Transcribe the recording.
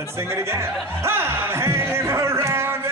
Let's sing it again. I'm hanging around.